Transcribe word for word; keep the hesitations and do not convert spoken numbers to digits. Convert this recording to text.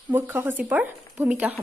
মুখ্য সচিবৰ ভূমিকা।